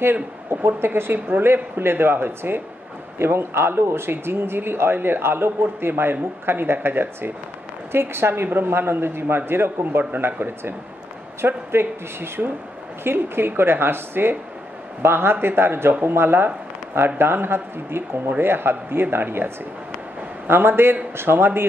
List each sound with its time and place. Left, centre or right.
0.0 s speech: right